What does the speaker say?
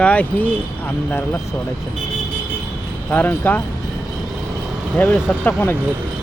एकाही आमदाराला सोडायचं नाही. कारण का, ह्यावेळी सत्ता कोणाची होती?